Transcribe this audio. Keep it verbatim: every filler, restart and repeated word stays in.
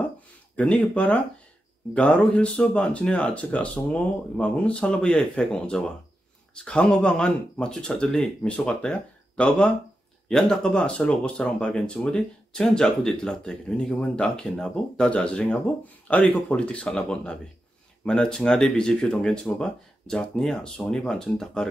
Gani para Garo Hills ba anchine achika songo mabung salaba ya effect ongjawa. Kango bangan machu chajli misokataya daba yan dakaba asalo obostarang bagen chimudi chingan jaku ditlatte guni gimun da kenabo da jajringabo ari ko politics khalabo nabe mana chingade B J P donggen chimoba jatni asongni ba anchin dakar.